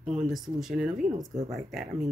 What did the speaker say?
on the solution. And Aveeno's good like that. I mean,